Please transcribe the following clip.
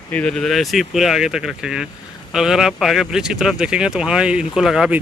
इधर इधर ऐसे ही पूरे आगे तक रखे गए हैं। अगर आप आगे ब्रिज की तरफ देखेंगे तो वहाँ इनको लगा भी।